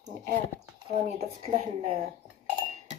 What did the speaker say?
الآن راني ضفت له.